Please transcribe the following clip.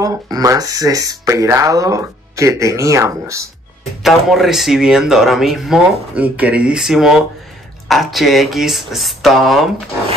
Más esperado que teníamos. Estamos recibiendo ahora mismo mi queridísimo HX Stomp.